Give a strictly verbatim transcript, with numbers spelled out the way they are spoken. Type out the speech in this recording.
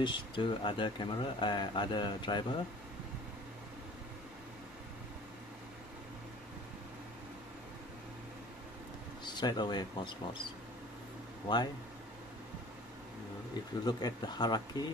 Switch to other camera, uh, other driver. Straight away false false. Why? If you look at the hierarchy.